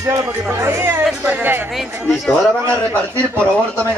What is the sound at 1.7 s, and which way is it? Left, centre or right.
Speech, centre.